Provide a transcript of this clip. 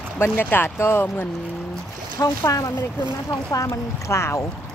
บรรยากาศก็เหมือน ท้องฟ้ามันไม่ได้ครึ้มนะท้องฟ้ามันขาว